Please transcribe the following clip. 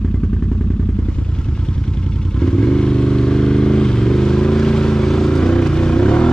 (no speech)